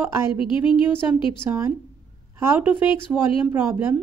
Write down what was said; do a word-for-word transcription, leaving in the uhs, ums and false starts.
I'll be giving you some tips on how to fix volume problem.